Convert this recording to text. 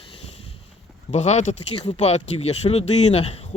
Багато таких випадків є, що людина.